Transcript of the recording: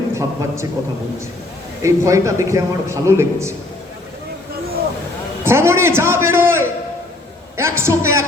ভাববাচ্যে কথা বলছে। এই ভয়টা দেখে আমার ভালো লেগেছে। খবরে যা বেরোয় 100-তে।